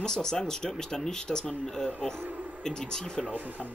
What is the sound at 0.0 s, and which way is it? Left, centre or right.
Speech, centre.